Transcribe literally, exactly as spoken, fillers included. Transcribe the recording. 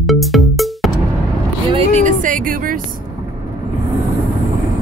You have anything to say, Goobers?